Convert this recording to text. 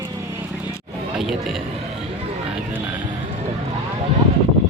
Iya te. Aga na.